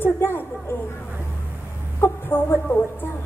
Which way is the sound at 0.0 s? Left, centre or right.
Left.